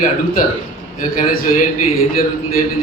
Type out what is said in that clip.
అడుగుతారు, కనీసం ఏంటి ఏం జరుగుతుంది ఏంటి.